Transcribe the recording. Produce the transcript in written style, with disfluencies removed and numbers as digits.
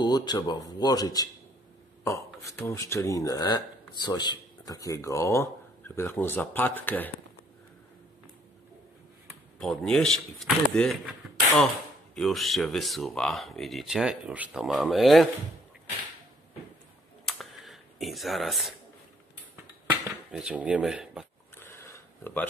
Tu trzeba włożyć, o, w tą szczelinę coś takiego, żeby taką zapadkę podnieść i wtedy, o, już się wysuwa. Widzicie? Już to mamy. I zaraz wyciągniemy. Zobaczcie.